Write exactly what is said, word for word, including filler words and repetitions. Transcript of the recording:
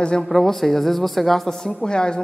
Exemplo para vocês. Às vezes você gasta cinco reais.